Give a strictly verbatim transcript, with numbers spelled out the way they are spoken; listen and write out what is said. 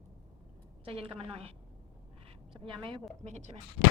ใจเย็นกับมันหน่อย จะพยายามไม่ให้หกไม่เห็นใช่ไหม